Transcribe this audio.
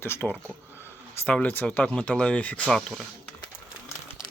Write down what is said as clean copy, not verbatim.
Шторку. Ставляться отак металеві фіксатори.